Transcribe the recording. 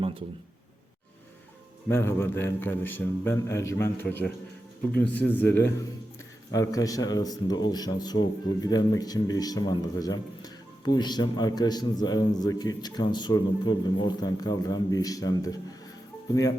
Emanet olun. Merhaba değerli kardeşlerim, ben Ercüment Hoca. Bugün sizlere arkadaşlar arasında oluşan soğukluğu gidermek için bir işlem anlatacağım. Bu işlem arkadaşınızla aranızdaki çıkan sorunu, problemi ortadan kaldıran bir işlemdir. Bunu